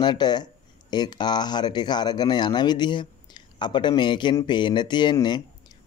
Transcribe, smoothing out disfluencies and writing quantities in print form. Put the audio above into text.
ඒ ආහාර ටික අරගෙන යන විදිහ අපට මේකෙන් පේන්න තියෙන්නේ.